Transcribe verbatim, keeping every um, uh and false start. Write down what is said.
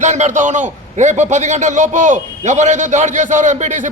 పెడతా ఉన్నాం. రేపు పది గంటల లోపు ఎవరైతే దాడి చేశారో ఎంపీటీసీ.